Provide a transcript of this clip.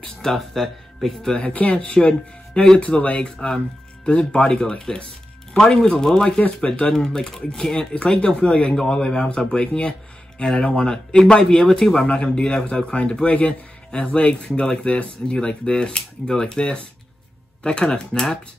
stuff that makes it so it can't, should. Now you get to the legs. Does his body go like this? Body moves a little like this, but it doesn't, like, it can't, its leg don't feel like it can go all the way around without breaking it. And I don't want to, it might be able to, but I'm not going to do that without trying to break it. And his legs can go like this, and do like this, and go like this. That kind of snapped.